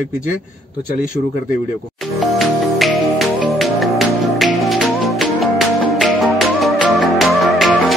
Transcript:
कीजिए। तो चलिए शुरू करते हैं वीडियो को।